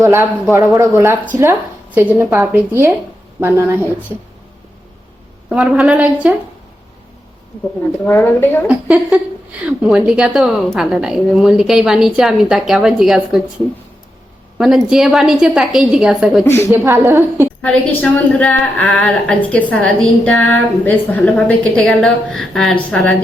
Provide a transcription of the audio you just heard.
গোলাপ, বড় বড় গোলাপ ছিল, সেই জন্য পাপড়ি দিয়ে বানানো হয়েছে। তোমার ভালো লাগছে? গোপীনাথের ভালো লাগলেই হবে। মল্লিকা তো ভালো লাগবে, মল্লিকাই বানিয়েছে, আমি তাকে আবার জিজ্ঞাসা করছি, মানে যে বানিয়েছে তাকেই জিজ্ঞাসা করছি যে ভালো। হরে কৃষ্ণ বন্ধুরা, আর আজকে সারাদিনটা বেশ ভালোভাবে কেটে গেল। আর সারাদিন।